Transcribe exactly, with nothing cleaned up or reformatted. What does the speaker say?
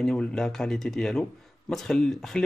La qualité ديالو ما تخلي خلي.